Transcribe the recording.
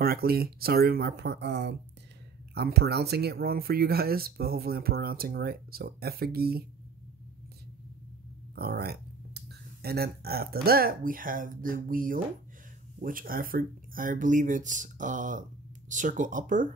Correctly. Sorry, I'm pronouncing it wrong for you guys, but hopefully I'm pronouncing it right. So Effigy. All right. And then after that, we have the wheel, which I believe it's circle upper.